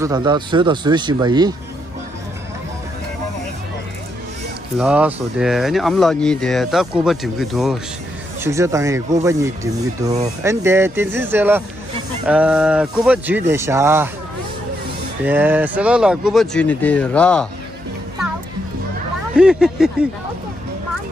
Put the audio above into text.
ད་ལྟ་བཟོས་དང་བཟོ་བཞིན་པ་ཡིན། ལགས་སོ། དེ་ཨ་ནི་ཨ་མ་ལགས་གཉིས་དེ་ད་སྐུད་པ་འགྲིམ་གྱི་འདུག་ཤུགས་ཆ་བཏང་ཡས་སྐུད་པ་གཉིས་འགྲིམ་གྱི་འདུག་ཨ་ནི་དེ་བསྟན་འཛིན་གསལ་ལ་སྐུད་པ་འཇུས་བསྡད་ཤག་དེ་གསལ་ལ་ལ་སྐུད་པ་འཇུས་ནས་བསྡད་ཡོད་ར།